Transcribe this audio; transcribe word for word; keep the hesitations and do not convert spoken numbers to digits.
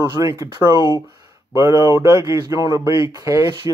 In control, but old Dougie's gonna be cashing.